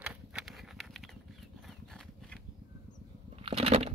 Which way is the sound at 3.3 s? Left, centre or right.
Right.